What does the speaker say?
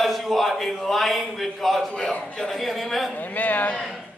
You are in line with God's will. Can I hear an amen? Amen.